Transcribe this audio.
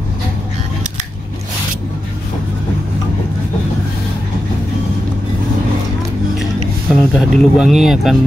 Kalau udah dilubangi akan